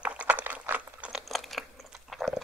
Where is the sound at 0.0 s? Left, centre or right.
Right.